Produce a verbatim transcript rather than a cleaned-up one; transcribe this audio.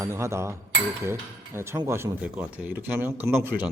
가능하다. 이렇게 참고하시면 될 것 같아요. 이렇게 하면 금방 풀잖아요.